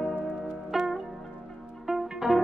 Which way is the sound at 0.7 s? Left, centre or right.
Centre.